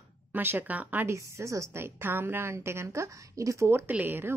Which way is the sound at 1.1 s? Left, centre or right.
Right.